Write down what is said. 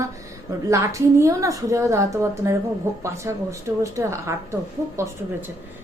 লাঠি নিয়েও না সোজা হয়ে দাঁড়াতে পারতো না, এরকম পাছা ঘষতে ঘষতে হাঁটতো, খুব কষ্ট পেয়েছে।